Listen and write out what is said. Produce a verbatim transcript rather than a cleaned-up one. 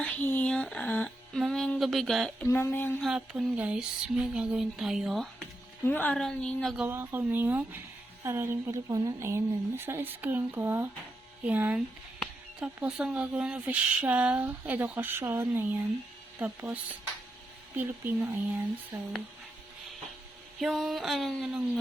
Dahil, uh, mamayang gabi guys, mamayang hapon guys, may gagawin tayo. Yung aralin, nagawa ko na yung araling Pilipinas. Ayan na, nasa screen ko. Ayan. Tapos, ang gagawin official edukasyon, ayan. Tapos, Pilipino, ayan. So, yung ano na lang.